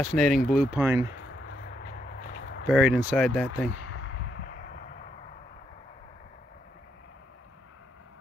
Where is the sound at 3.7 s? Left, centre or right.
Left.